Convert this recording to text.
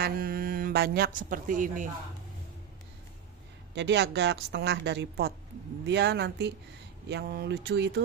Banyak seperti ini. Jadi agak setengah dari pot. Dia nanti yang lucu itu.